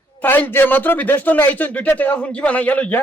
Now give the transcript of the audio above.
তাইন যে মাত্র বিদেশ তনে আইছইন, দুইটা টেকা পুঞ্জি বানাইয়া লইয়া।